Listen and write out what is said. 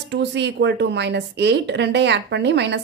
2c equal to minus 8. ரெண்டையும் add பண்ணி minus.